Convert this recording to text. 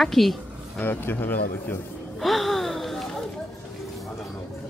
Aqui. É aqui, revelado aqui, ó.